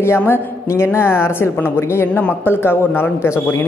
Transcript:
தெரியாமல் நீங்கள் என்ன அரசியல் பண்ண போகிறீங்க, என்ன மக்களுக்காக ஒரு நலன் பேச போகிறீங்கன்னு.